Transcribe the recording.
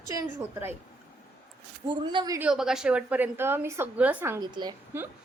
Change होत राहील. पूर्ण व्हिडिओ बघा शेवटपर्यंत, मी सगळं सांगितलंय.